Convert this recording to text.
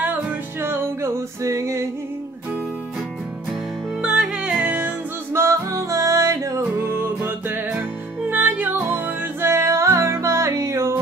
Shall go singing. My hands are small, I know, but they're not yours, they are my own.